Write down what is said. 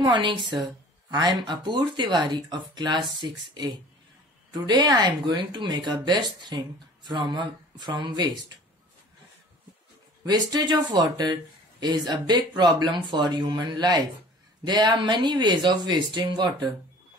Morning, sir. I am Apurv Tiwari of class 6A. Today I am going to make a best thing from waste. Wastage of water is a big problem for human life. There are many ways of wasting water.